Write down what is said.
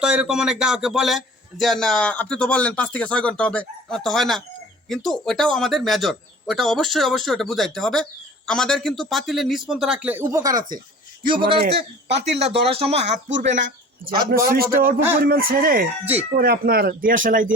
তো এরকম অনেক গ্রাহককে বলে যে না, আপনি তো বললেন 5 থেকে 6 ঘন্টা হবে, আমার তো হয় না। কিন্তু ওটাও আমাদের মেজর, ওটা অবশ্যই অবশ্যই ওটা বুঝাইতে হবে। আমাদের কিন্তু পাতিলের নিচ পর্যন্ত রাখলে উপকার আছে। কি উপকার আছে? পাতিলটা ধরার সময় হাত পুড়বে না, হাত যে আপনার সুইচটা গরম হবে না। হ্যাঁ, অল্প পরিমাণ ছেড়ে জি। পরে আপনার দিয়া সেলাই দিয়ে।